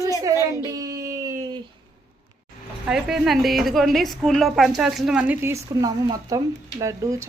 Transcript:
చూసేయండి. అయిపోయిందండి. ఇదిగోండి, స్కూల్లో పంచాల్సినవన్నీ తీసుకున్నాము మొత్తం. లడ్డు.